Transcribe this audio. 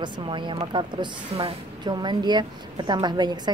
Semuanya mekar terus, cuman dia bertambah banyak saja.